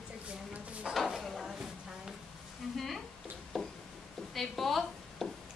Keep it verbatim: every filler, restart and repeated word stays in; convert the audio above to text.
Their grandmother spent a lot of time. Mm-hmm. They both.